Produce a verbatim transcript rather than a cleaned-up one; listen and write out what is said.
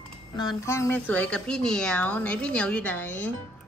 นอนข้างแม่สวยกับพี่เหนียว ไหนพี่เหนียวอยู่ไหน?